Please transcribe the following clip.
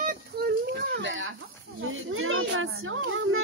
Mais t'es impatient.